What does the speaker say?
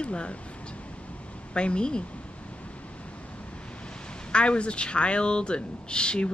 Loved by me. I was a child and she